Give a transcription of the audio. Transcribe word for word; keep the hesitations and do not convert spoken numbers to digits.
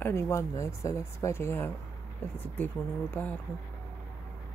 Only one though, so they're spreading out. If it's a good one or a bad one.